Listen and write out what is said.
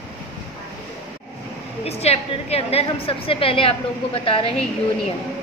इस चैप्टर के अंदर हम सबसे पहले आप लोगों को बता रहे हैं यूनियन।